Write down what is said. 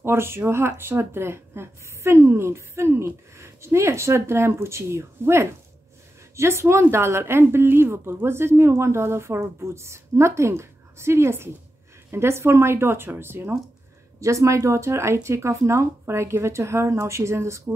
ورجعوها 10 دراهم. فنين فنين. شنو هي 10 دراهم بوتيو؟ والو، just $1. Unbelievable. What does it mean $1 for boots? Nothing, seriously. And that's for my daughters, you know, just my daughter. I take off now, but I give it to her. Now she's in the school.